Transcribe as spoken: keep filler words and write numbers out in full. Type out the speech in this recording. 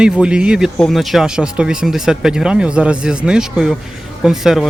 В олії від повна чаша сто вісімдесят п'ять грамів, зараз зі знижкою. Консерва.